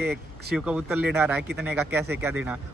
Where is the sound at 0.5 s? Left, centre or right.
Centre.